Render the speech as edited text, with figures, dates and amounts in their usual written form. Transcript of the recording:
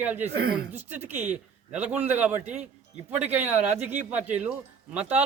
చేసేటువంటి దుస్థితికి నెలకొంది. కాబట్టి ఇప్పటికైనా రాజకీయ పార్టీలు మతాల